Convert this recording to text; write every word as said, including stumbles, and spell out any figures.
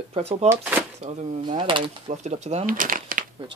Pretzel Pops. So other than that, I left it up to them, which